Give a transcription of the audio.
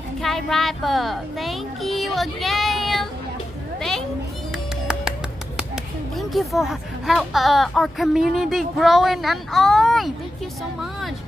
Kai Riper, thank you again. Thank you. Thank you for help our community growing and ơi. Thank you so much.